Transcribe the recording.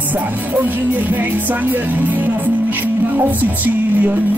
Ungeniert wegsanierten, da mich lieber auf Sizilien.